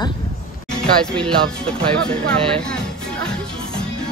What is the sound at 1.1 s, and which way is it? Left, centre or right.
Speech, centre.